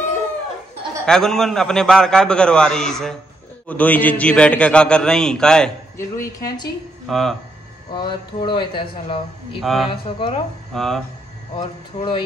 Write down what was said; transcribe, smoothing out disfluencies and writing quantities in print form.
क्या गुनगुन अपने बार काय बिगड़वा रही इसे? वो दो ही जिज्जी बैठ के का कर रही काय? जे रुई खेची। हाँ। और थोड़ो ऐसा लाओ, हाँ। ऐसा करो। हाँ। और थोड़ो।